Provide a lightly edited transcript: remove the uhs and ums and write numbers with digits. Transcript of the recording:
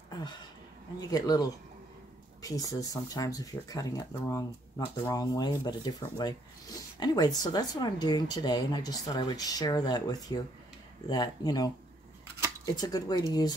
And you get little pieces sometimes if you're cutting it the wrong, not the wrong way, but a different way. Anyway, so that's what I'm doing today, and I just thought I would share that with you, that, you know, it's a good way to use